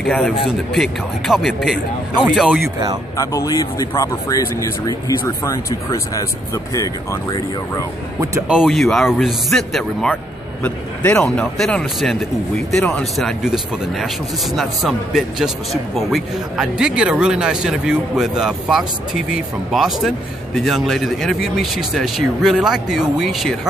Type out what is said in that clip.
The guy that was doing the pig call, he called me a pig. I went to OU, pal. I believe the proper phrasing is he's referring to Chris as the pig on Radio Row. Went to OU. I resent that remark, but they don't know. They don't understand the ooh-wee. They don't understand I do this for the Nationals. This is not some bit just for Super Bowl week. I did get a really nice interview with Fox TV from Boston. The young lady that interviewed me, she said she really liked the ooh-wee. She had heard.